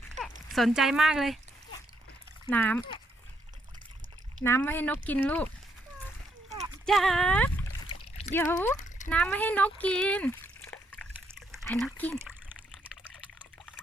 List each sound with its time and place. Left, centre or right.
0.5 s speech: centre
2.5 s speech: centre
4.4 s speech: centre
6.8 s speech: centre
8.7 s a sound: centre
9.0 s a sound: centre